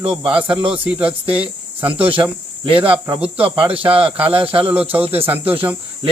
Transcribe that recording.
బాసర్లో seat వస్తే సంతోషం, లేదా ప్రభుత్వ కళాశాలలో చదివితే సంతోషం.